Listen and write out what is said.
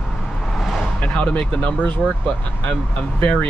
and how to make the numbers work, but I'm very